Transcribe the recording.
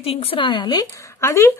Things రాయాలి. అది.